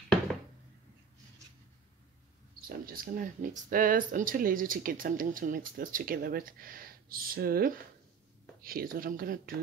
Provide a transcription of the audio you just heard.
So I'm just gonna mix this. I'm too lazy to get something to mix this together with. So here's what I'm gonna do.